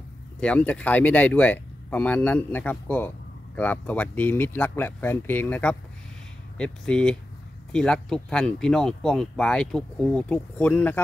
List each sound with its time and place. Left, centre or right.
0.4 s speech: centre